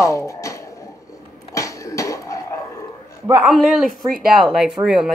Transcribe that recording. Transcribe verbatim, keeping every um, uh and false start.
Bro, I'm literally freaked out, like, for real. Like,